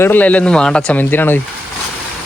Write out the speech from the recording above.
കേടുള്ള ഇലയൊന്നും വേണ്ട അച്ഛമ്മ, എന്തിനാണ്?